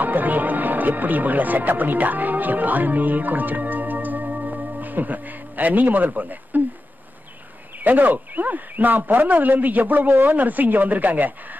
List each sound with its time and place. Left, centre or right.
0.0 s speech: right
7.8 s a man's voice: right